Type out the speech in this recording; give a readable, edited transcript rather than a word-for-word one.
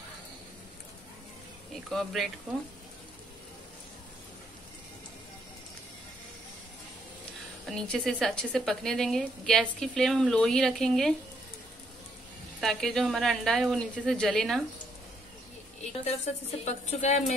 एक और ब्रेड को और नीचे से इसे अच्छे से पकने देंगे। गैस की फ्लेम हम लो ही रखेंगे ताकि जो हमारा अंडा है वो नीचे से जले ना। एक तरफ से अच्छे से पक चुका है। मैं